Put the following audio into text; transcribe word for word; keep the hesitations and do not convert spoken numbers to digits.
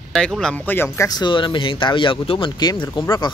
Đây cũng là một cái dòng cát xưa nên mình hiện tại bây giờ cô chú mình kiếm thì cũng rất là.